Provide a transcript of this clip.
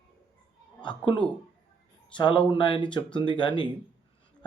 హక్కులు చాలా ఉన్నాయని చెప్తుంది. కానీ.